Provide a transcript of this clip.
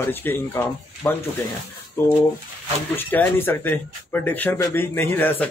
बारिश के इम्कान बन चुके हैं। तो हम कुछ कह नहीं सकते, प्रडिक्शन पे भी नहीं रह सकते।